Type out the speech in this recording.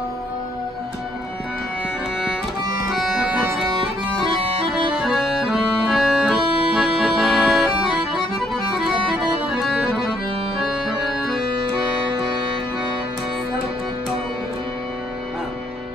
हाँ।